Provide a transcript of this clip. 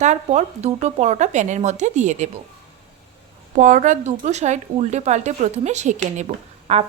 তারপর দুটো পরোটা প্যানের মধ্যে দিয়ে দেব। পরোটার দুটো সাইড উল্টে পাল্টে প্রথমে সেঁকে নেব।